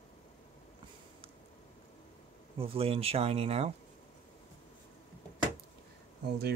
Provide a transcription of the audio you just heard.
Lovely and shiny now. I'll do